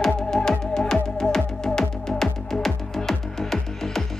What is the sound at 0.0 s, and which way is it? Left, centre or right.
Music, centre.